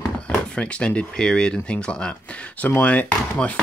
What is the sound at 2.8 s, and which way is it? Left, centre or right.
Speech, left.